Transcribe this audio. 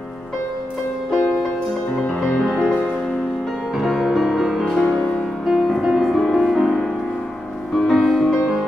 (no speech)